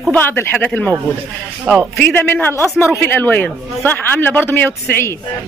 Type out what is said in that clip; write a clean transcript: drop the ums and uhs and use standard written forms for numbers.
بعض الحاجات الموجودة. في ده منها الأسمر وفي الألوان، صح؟ عامله برضو 190.